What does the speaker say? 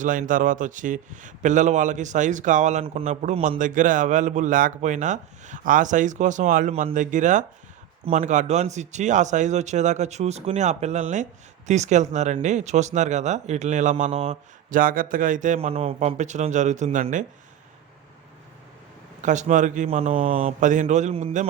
అయిన తర్వాత వచ్చి పిల్లలు వాళ్ళకి సైజు కావాలనుకున్నప్పుడు మన దగ్గర అవైలబుల్ లేకపోయినా ఆ సైజు కోసం వాళ్ళు మన దగ్గర మనకు అడ్వాన్స్ ఇచ్చి ఆ సైజు వచ్చేదాకా చూసుకుని ఆ పిల్లల్ని తీసుకెళ్తున్నారండి. చూస్తున్నారు కదా, వీటిని ఇలా మనం జాగ్రత్తగా అయితే మనం పంపించడం జరుగుతుందండి. కస్టమర్కి మనం 15 రోజుల ముందే.